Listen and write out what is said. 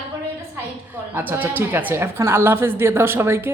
তারপরে এটা সাইড করে। আচ্ছা আচ্ছা ঠিক আছে, এখন আল্লাহ হাফেজ দিয়ে দাও সবাইকে।